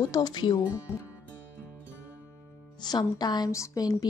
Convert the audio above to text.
Both of you. Sometimes when